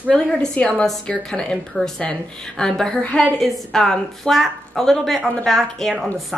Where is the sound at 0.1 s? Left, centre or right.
Left.